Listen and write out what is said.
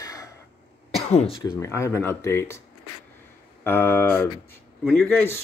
Excuse me, I have an update. When you guys